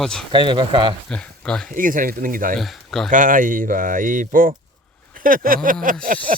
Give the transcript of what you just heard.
가위바위보 가. 예, 가위. 이긴 사람이 뜨는 기다. 예, 가위. 가위바위보. 아, 씨.